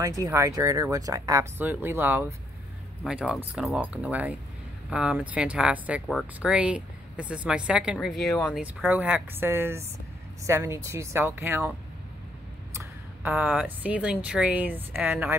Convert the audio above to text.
My dehydrator, which I absolutely love. My dog's gonna walk in the way. It's fantastic, works great. This is my second review on these Prohexes, 72 cell count seedling trays, and I